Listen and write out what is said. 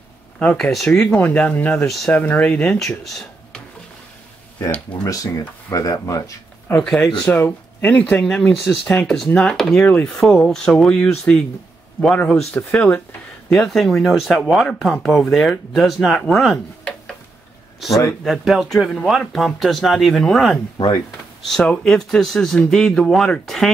Okay, so you're going down another 7 or 8 inches. Yeah, we're missing it by that much. Okay, so anything, that means this tank is not nearly full, so we'll use the water hose to fill it. The other thing we noticed, that water pump over there does not run. So that belt-driven water pump does not even run. Right. So if this is indeed the water tank,